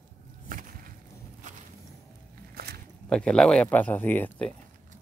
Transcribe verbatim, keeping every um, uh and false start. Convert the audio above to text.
Para que el agua ya pasa así, este.